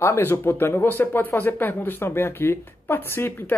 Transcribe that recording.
A Mesopotâmia. Você pode fazer perguntas também aqui. Participe,